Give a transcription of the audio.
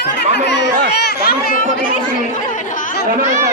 মাননীয় বাণিজ্য প্রতিমন্ত্রী জননেতা।